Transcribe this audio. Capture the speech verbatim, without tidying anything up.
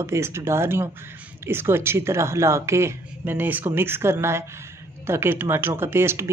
Paste डाल रही हूँ। इसको अच्छी तरह हिला के मैंने इसको मिक्स करना है ताकि टमाटरों का पेस्ट भी।